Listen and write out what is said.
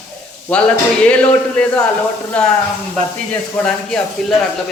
వాళ్ళకు ఏ లోటు లేదో ఆ లోటున భర్తీ చేసుకోవడానికి ఆ పిల్లలు అట్లా.